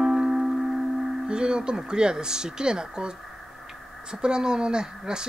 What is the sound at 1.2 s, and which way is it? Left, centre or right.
Speech, right.